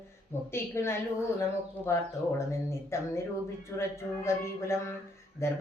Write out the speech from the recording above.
മുക്തിക്കു നല്ലൂ നമുക്കു പാർത്തോളമെന്നിത്തം നിരൂപിച്ചുറച്ചു കവികുലം.